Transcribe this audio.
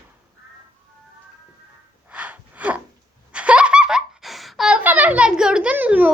Arkadaşlar, gördünüz mü?